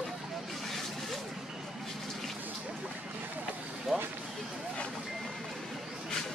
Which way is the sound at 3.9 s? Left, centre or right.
Left.